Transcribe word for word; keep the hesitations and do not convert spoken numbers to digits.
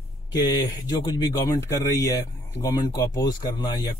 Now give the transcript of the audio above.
कि जो कुछ भी गवर्नमेंट कर रही है, गवर्नमेंट को अपोज करना या।